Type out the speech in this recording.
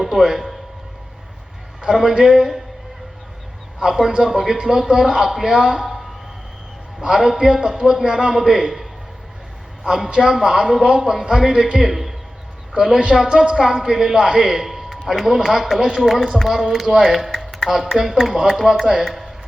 होतोय. खरं म्हणजे आपण जर बघितलं तर आपल्या भारतीय तत्वज्ञानामध्ये आमच्या महानुभाव पंथाने देखील कलशाचंच काम केलेलं आहे आणि म्हणून हा कलशरोहण समारोह जो आहे हा अत्यंत महत्त्वाचा आहे.